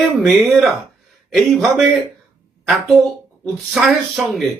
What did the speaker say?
মেয়েরা এইভাবে এত উৎসাহের সঙ্গে।